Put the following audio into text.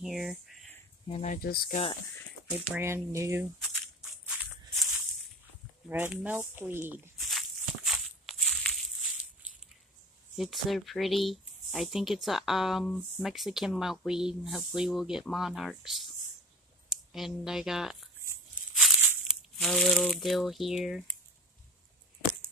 Here, and I just got a brand new red milkweed. It's so pretty. I think it's a Mexican milkweed, and hopefully we'll get monarchs. And I got a little dill here.